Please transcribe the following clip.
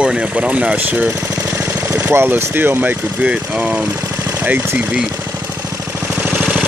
In it, but I'm not sure. It probably still make a good ATV.